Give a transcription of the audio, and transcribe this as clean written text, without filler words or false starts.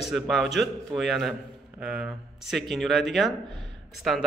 Mavjud. Bu yana sekin yuradigan standart.